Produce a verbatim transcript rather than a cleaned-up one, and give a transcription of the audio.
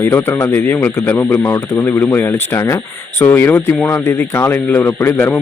இருபத்தி ரெண்டாம் தேதி உங்களுக்கு தருமபுரி மாவட்டத்துக்கு வந்து விடுமுறை அளிச்சிட்டாங்க. ஸோ இருபத்தி மூணாம் தேதி காலை நிலவரப்படி தருமபுரி.